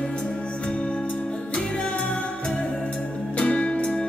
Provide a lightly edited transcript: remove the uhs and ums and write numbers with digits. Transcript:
A little girl.